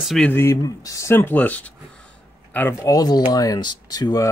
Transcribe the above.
To be the simplest out of all the lions to